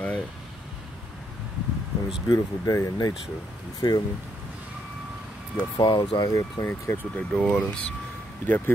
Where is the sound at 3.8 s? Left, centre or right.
Left.